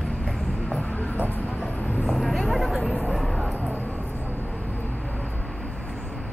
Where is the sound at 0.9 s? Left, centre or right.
Left.